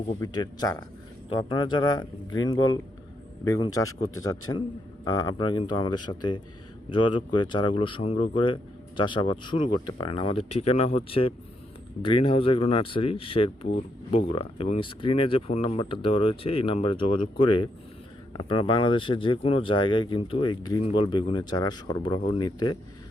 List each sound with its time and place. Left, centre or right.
0.1 s speech: centre